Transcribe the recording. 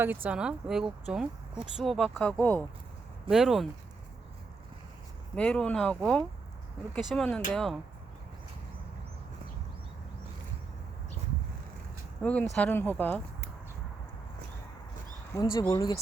있잖아. 외국종 국수호박하고 메론하고 이렇게 심었는데요. 여기는 다른 호박. 뭔지 모르겠어요.